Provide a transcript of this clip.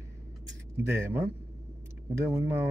DM-a. U DM-u ima.